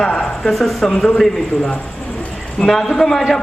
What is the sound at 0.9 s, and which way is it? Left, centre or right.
Speech, centre.